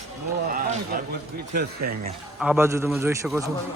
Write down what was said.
આ બાજુ તમે જોઈ શકો છો.